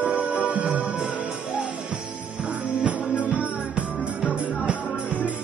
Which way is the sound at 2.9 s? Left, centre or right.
Right.